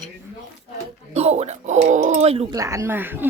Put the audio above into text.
โอ้โอ้ย ลูกหลานมา